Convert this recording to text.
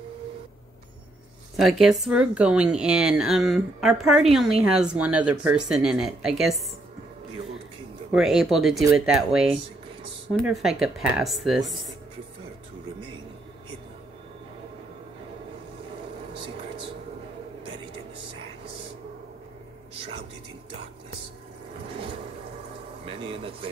So I guess we're going in. Our party only has one other person in it. I guess we're able to do it that way. I wonder if I could pass this. Prefer to remain hidden. Secrets buried in the sands, shrouded in darkness. Many an adventure.